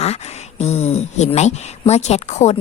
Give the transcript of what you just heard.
นี่เห็นไหมเมื่อแคทคน